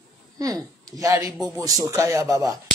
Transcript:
Yari bobo sokaya baba.